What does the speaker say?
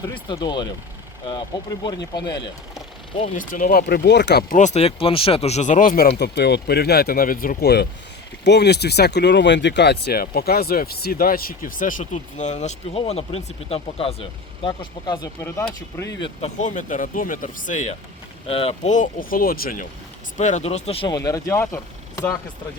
300 доларів. По приборній панелі повністю нова приборка, просто як планшет уже за розміром, тобто от порівняйте навіть з рукою. Повністю вся кольорова індикація, показує всі датчики, все, що тут нашпіговано, в принципі, там показує. Також показує передачу, привід, тахометр, одометр, все є. По охолодженню. Спереду розташований радіатор, захист радіатора.